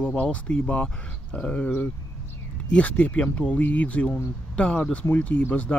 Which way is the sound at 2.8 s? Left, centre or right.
Left.